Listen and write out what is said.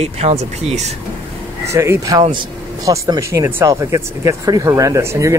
8 pounds a piece. So 8 pounds plus the machine itself, it gets pretty horrendous, and you're